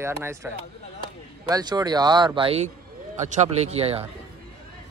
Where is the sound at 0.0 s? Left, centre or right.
Centre.